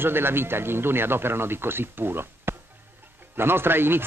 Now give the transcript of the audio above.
Della vita gli indù ne adoperano di così puro. La nostra iniziativa.